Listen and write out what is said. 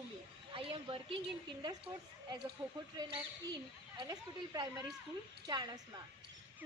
I am working in Kinder Sports as a Kho-Kho trainer in NS Patel Primary School, Chanasma.